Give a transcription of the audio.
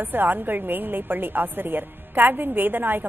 அரசு ஆண்கள் மேல்நிலைப்பள்ளி ஆசிரியர் காட்வின் வேதநாயகம்.